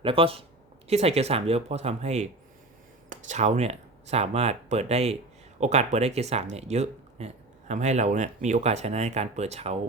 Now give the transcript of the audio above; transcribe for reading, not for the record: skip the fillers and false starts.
แล้วก็ที่ใส่เกียร์3เยอะเพราะทำให้ เช้าเนี่ยสามารถเปิดได้โอกาสเปิดได้เกียร์3เนี่ยเยอะนะทำให้เราเนี่ยมีโอกาสชนะในการเปิดเช้า